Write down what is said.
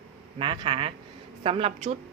นะคะสำหรับชุด